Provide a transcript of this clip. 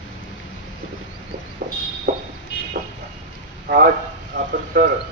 आज आपण सर.